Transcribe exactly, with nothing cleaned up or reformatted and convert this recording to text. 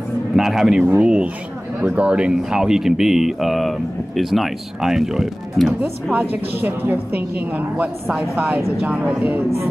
Not have any rules regarding how he can be um, is nice. I enjoy it. Yeah. Did this project shift your thinking on what sci-fi as a genre is?